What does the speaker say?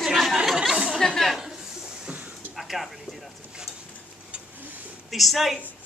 Yeah. Okay. I can't really do that, can I? They say